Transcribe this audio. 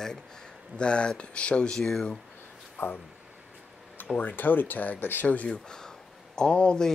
That shows you, or encoded tag that shows you all the